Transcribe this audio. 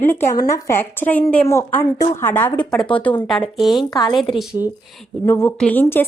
ఏమన్నా ఫ్రాక్చర్ అయిందేమో అంటూ హడావిడి పడిపోతూ ఉంటాడు. ఏం కాలేదు రిషి, నువ్వు క్లీన్ చేసి.